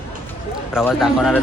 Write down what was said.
प्रवास दाखवणार.